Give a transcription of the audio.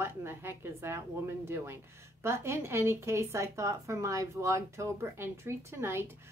What in the heck is that woman doing? But in any case, I thought for my Vlogtober entry tonight,